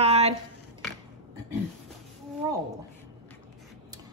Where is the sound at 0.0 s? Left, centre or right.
Centre.